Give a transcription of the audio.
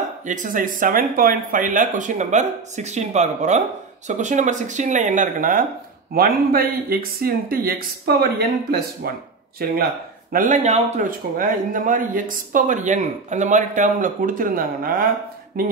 Exercise 7.5ல question number 16 பார்க்க போகிறோம். So question number 16ல என்ன இருக்குன்னா 1 by x into x power n plus 1. சரிங்களா? நல்லா ஞாபகத்தில் வச்சுக்கோங்க. இந்த மாதிரி X power n அந்த மாதிரி டேர்மில் கொடுத்துருந்தாங்கன்னா நீங்கள்